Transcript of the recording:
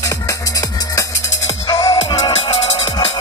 (no speech)